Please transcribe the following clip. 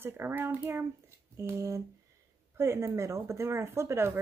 Around here and put it in the middle, but then we're going to flip it over.